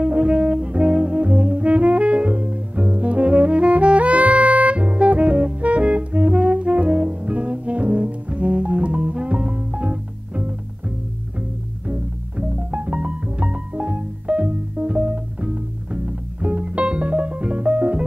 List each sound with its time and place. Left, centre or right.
0.0 s music: right
11.9 s music: right